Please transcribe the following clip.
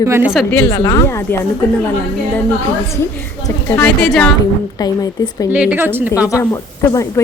ఇవన్నీ సర్ది వెళ్ళాలా? అది అనుకున్న వాళ్ళందరినీ పిలిచి చక్కగా హాయ్ తేజ. టైం అయితే స్పెండ్ చేసాం. లేట్గా వచ్చింది తేజ పాప. మొత్తం అయిపోయింది.